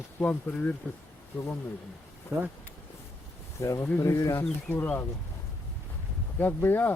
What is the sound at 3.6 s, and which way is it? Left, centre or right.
Speech, left.